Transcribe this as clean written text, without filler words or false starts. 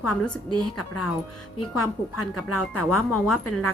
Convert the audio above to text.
ความรู้สึกดีให้กับเรา มีความผูกพันกับเรา แต่ว่ามองว่าเป็นรัก